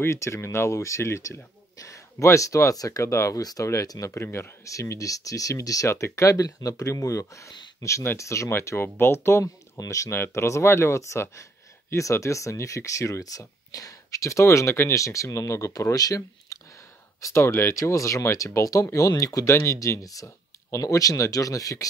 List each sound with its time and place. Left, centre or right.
0.0 s speech: left
16.5 s a sound: left
17.2 s speech: left